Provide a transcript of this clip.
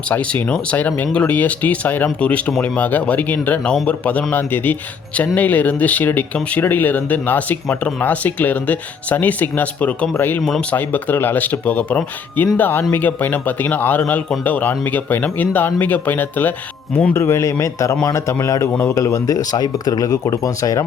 சாய் சீனு சாய்ராம். எங்களுடைய ஸ்ரீ சாய்ராம் டூரிஸ்ட் மூலியமாக வருகின்ற நவம்பர் 11ஆம் தேதி சென்னையிலிருந்து ஷீரடிக்கும், ஷீரடியிலிருந்து நாசிக் மற்றும் நாசிக்கிலிருந்து சனி சிக்னாஸ்பூருக்கும் ரயில் மூலம் சாய் பக்தர்கள் அழைச்சிட்டு போக போகிறோம். இந்த ஆன்மீக பயணம் பார்த்திங்கன்னா 6 நாள் கொண்ட ஒரு ஆன்மீக பயணம். இந்த ஆன்மீக பயணத்தில் 3 வேளையுமே தரமான தமிழ்நாடு உணவுகள் வந்து சாய் பக்தர்களுக்கு கொடுப்போம் சாய்ராம்.